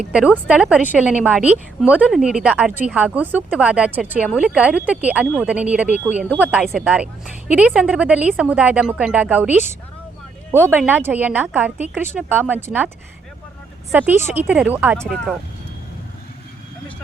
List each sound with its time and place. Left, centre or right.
0.0 s a woman's voice: centre
13.9 s speech: centre
14.9 s a woman's voice: centre